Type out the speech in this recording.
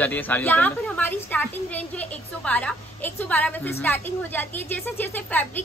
यहाँ पर हमारी स्टार्टिंग रेंज है 112, 112 में से स्टार्टिंग हो जाती है। जैसे जैसे फैब्रिक।